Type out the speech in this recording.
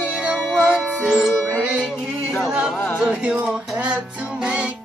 The one to break it up so you won't have to make.